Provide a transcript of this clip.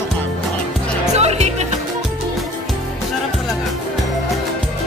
Sorry. Sarap talaga.